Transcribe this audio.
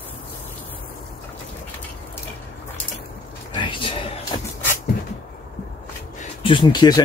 Right. Just in case